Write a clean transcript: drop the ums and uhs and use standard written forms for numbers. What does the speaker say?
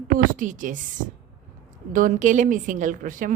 Two stitches, दोन केले मी single crochet.